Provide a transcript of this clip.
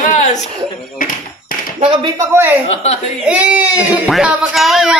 Naka-vape ako eh. Eh, tama kaya.